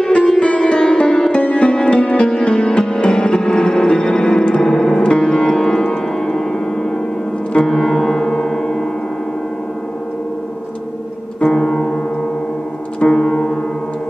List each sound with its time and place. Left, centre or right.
0.4 s music: left
7.6 s gong: centre
11.4 s music: centre
13.1 s music: centre